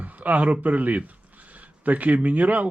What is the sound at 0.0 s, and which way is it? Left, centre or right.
Speech, right.